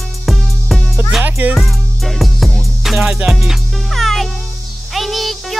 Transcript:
But Zach is. Say hi, Zachy. Hi. I need